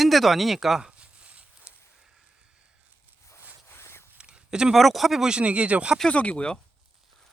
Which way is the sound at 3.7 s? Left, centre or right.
Left.